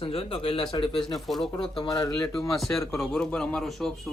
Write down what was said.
જોઈએ તો કૈલાસ સાડી પેજને ફોલો કરો, તમારા રિલેટિવમાં શેર કરો, બરોબર? અમારું શોપ.